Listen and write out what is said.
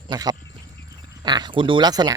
นะครับ อ่ะคุณดูลักษณะ